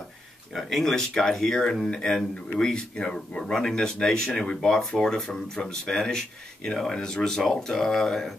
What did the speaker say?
English got here, and we, were running this nation, and we bought Florida from the Spanish, and as a result,